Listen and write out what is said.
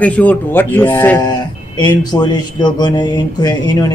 Shoot, what you say? In foolish लोगों ने इनको इन्होंने।